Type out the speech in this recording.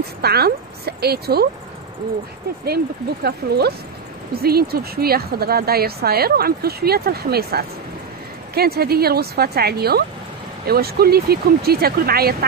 الطعام سقيته وحطيت دايما بكبوكه في الوسط وزينته بشوية خضرة داير صاير وعملت له شوية الحميصات. كانت هذه هي الوصفة تاع اليوم. ايوا شكون اللي فيكم تجي تاكل معايا؟